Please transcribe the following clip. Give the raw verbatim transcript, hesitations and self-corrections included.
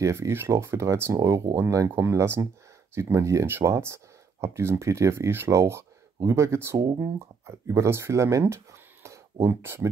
T F E-Schlauch für dreizehn Euro online kommen lassen. Sieht man hier in schwarz. Hab diesen P T F E-Schlauch rübergezogen über das Filament und mit